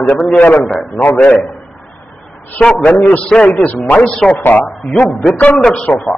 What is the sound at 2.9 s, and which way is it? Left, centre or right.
Speech, left.